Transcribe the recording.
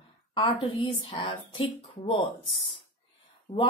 Arteries have thick walls.